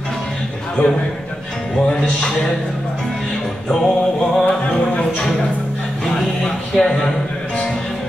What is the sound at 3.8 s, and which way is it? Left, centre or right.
Music, centre.